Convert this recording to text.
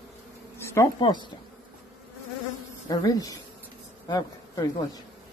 100%. Jel vidiš? Evo ga, to izlazi.